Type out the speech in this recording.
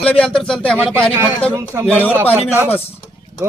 बी आलं तर चालतंय आम्हाला पाणी, फक्त वेळेवर पाणी मिळावं बस.